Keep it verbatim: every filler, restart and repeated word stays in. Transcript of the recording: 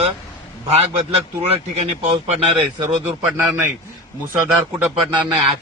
भाग बदलक तुरळक ठिकाणी पाऊस पडणार आहे, सर्वदूर पडणार नाही, मुसळधार कुठं पडणार नाही.